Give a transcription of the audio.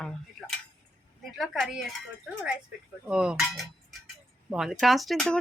ఇట్లా దీంట్లో కర్రీ చేసుకోవచ్చు, రైస్ పెట్టుకోవచ్చు. ఓ, బాగుంది. కాస్ట్ ఎంత?